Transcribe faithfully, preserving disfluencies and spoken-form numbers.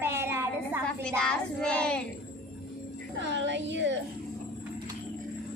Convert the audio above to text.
പേരാണ് സഫിദാസ് വേൾഡ്. കളയ്.